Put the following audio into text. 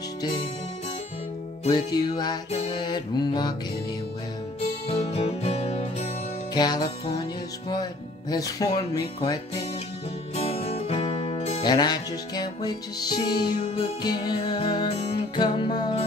Day. With you I'd walk anywhere. California's what has worn me quite thin, and I just can't wait to see you again. Come on.